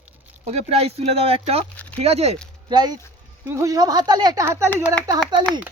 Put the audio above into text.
ওকে prize তুলে দাও একটা, ঠিক আছে? প্রাইজ তুমি খুশি? সব হাততালি, একটা হাততালি, জোরে একটা হাততালি।